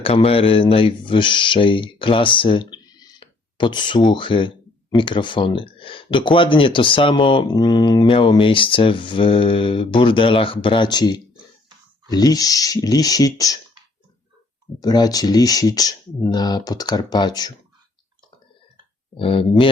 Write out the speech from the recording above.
Kamery najwyższej klasy, podsłuchy, mikrofony. Dokładnie to samo miało miejsce w burdelach braci Lisicz na Podkarpaciu.